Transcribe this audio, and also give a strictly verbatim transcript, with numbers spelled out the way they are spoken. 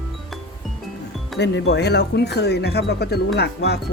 เล่นบ่อยๆให้เราคุ้นเคยนะครับ เราก็จะรู้หลักว่า